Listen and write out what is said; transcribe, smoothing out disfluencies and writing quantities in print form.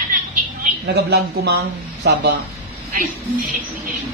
Naga-vlog ko mang saba.